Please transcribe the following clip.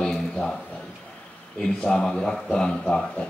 ඉන්නේ තාත්තයි. ඒ නිසා මගේ රත්තරන් තාත්තා.